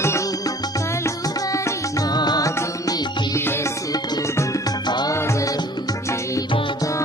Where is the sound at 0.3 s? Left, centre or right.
Left.